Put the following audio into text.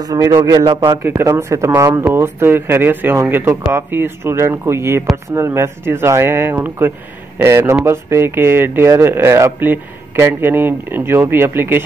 उम्मीद होगी अल्लाह पाक के करम से तमाम दोस्त खैरियत से होंगे। तो काफ़ी स्टूडेंट को ये पर्सनल मैसेजेस आए हैं उनके नंबर्स पे कि डियर एप्लीकेंट, यानी जो भी एप्लीकेशन।